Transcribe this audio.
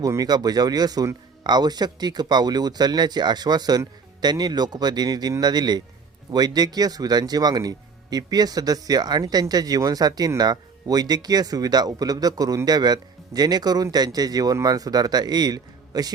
भूमिका बजावली असून आवश्यक ती पावले उचलण्याचे आश्वासन त्यांनी लोकप्रतिनिधींना दिले. वैद्यकीय सुविधांची मागणी. EPS सदस्य आणि त्यांच्या जीवनसाथींना वैद्यकीय सुविधा उपलब्ध करून द्याव्यात, जेणेकरून त्यांचे जीवनमान सुधारता येईल, अशी.